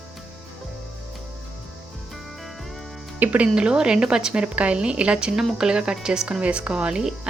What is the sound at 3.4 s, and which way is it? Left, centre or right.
A woman's voice, centre.